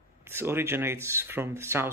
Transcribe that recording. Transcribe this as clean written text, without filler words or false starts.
It originates from the south.